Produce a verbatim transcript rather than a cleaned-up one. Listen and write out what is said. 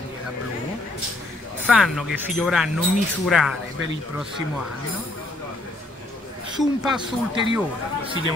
Bandiera Blu, sanno che si dovranno misurare per il prossimo anno su un passo ulteriore. Si devono